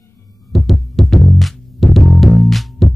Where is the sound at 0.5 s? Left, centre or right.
Centre.